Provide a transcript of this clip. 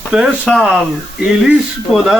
Special ইলিশ pulao.